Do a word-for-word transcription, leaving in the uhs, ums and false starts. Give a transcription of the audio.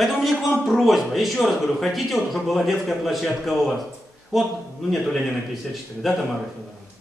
Поэтому у меня к вам просьба, еще раз говорю, хотите, вот, чтобы была детская площадка у вас. Вот, ну нету Ленина пятьдесят четыре, да, Тамара Федоровна?